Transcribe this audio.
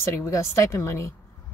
We got stipend money.